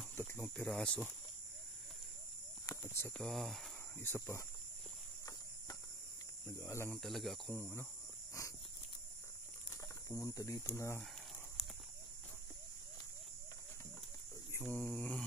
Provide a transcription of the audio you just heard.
Tatlong piraso. At saka isa pa. Nag-aalangan talaga akong ano, pumunta dito na yung.